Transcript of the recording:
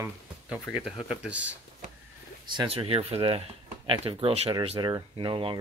Don't forget to hook up this sensor here for the active grill shutters that are no longer.